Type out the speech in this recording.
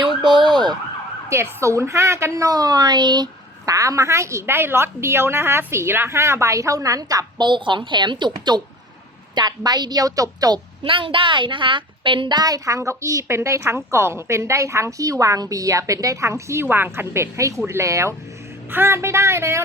โบ 705 กันหน่อย ตามมาให้อีกได้ล็อตเดียวนะคะ สีละ 5 ใบเท่านั้นกับโปรของแถมจุกๆ จัดใบเดียวจบๆ นั่งได้นะคะ เป็นได้ทั้งเก้าอี้ เป็นได้ทั้งกล่อง เป็นได้ทั้งที่วางเบียร์ เป็นได้ทั้งที่วางคันเบ็ดให้คุณแล้ว พลาดไม่ได้แล้ว